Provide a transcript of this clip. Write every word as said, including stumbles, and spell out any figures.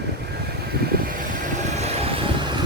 (no speech)